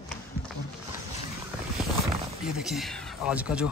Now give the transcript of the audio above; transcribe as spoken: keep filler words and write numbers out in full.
और ये देखिए आज का जो।